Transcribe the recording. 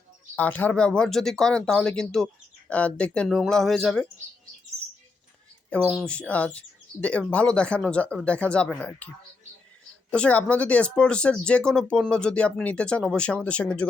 আঠার ব্যবহার যদি করেন তাহলে কিন্তু দেখতে নোংরা হয়ে যাবে এবং ভালো দেখা যাবে না আর কি। দর্শক, আপনার যদি স্পোর্টসের যে কোনো পণ্য যদি আপনি নিতে চান, অবশ্যই আমাদের সঙ্গে।